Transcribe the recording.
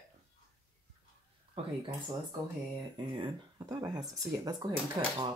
Okay, you guys, so let's go ahead and I thought I had some, so yeah, let's go ahead and cut off.